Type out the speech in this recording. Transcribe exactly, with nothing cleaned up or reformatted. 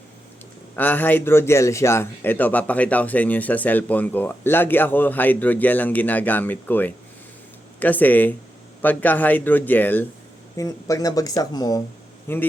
Ah, hydrogel siya. Ito, papakita ko sa inyo sa cellphone ko. Lagi ako hydrogel ang ginagamit ko eh. Kasi, pagka hydrogel, hin- pag nabagsak mo, hindi.